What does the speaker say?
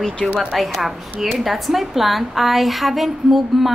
With you what I have here. That's my plant. I haven't moved